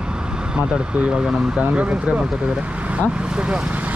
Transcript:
ಮಾತಾಡ್ತೀವಿ ಇವಾಗ. ನಮ್ಮ ಚಾನಲ್ಗೆ ಸಬ್ಸ್ಕ್ರೈಬ್ ಮಾಡ್ಕೊತಿದ್ದಾರೆ. ಹಾಂ.